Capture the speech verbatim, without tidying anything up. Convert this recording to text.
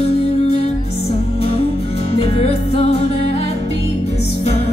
Running around someone, never thought I'd be this fun.